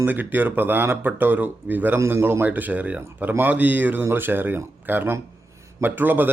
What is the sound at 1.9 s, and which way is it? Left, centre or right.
A man's voice, right.